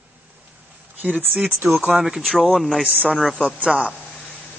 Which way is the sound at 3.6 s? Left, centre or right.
Centre.